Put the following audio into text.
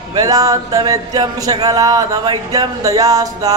वेदान्तवेद्यं शकलादवैद्यं दयासुधा।